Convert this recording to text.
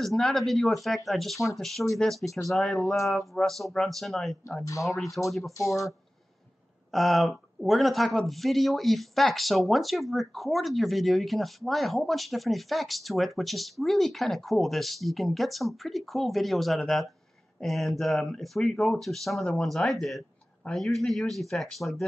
Is not a video effect. I just wanted to show you this because I love Russell Brunson. I've already told you before. We're going to talk about video effects. So once you've recorded your video, you can apply a whole bunch of different effects to it, which is really kind of cool. This, you can get some pretty cool videos out of that. And if we go to some of the ones I did, I usually use effects like this.